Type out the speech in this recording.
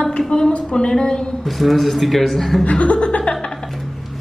¿Qué podemos poner ahí? Pues unos stickers.